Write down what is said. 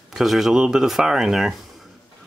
Because there's a little bit of fire in there.